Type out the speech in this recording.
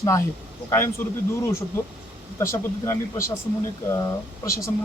आहे तो कायमस्वरूपी दूर होऊ शकतो. तशा पद्धतीने आम्ही प्रशासन म्हणून.